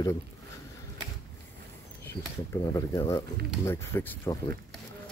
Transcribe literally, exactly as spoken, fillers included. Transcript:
She's not been able to get that leg fixed properly.